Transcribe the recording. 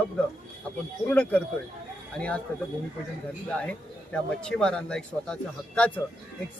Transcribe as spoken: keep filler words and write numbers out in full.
शब्द आपण पूर्ण करतोय आणि आज त्याचं भूमिपूजन झालेलं आहे. त्या मच्छीमारांना एक स्वतःचं हक्काचं एक.